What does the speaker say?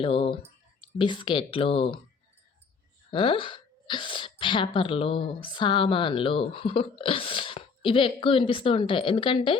బిస్కెట్లు, పేపర్లు, సామాన్లు ఇవి ఎక్కువ వినిపిస్తూ ఉంటాయి. ఎందుకంటే.